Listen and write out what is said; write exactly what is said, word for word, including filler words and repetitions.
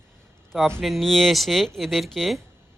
তো আপনি নিয়ে এসে এদেরকে।